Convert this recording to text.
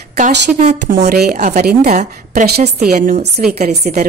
ಕಾಶಿನಾಥ್ ಮೋರೆ ಅವರಿಂದ ಪ್ರಶಸ್ತಿಯನ್ನು ಸ್ವೀಕರಿಸಿದರು.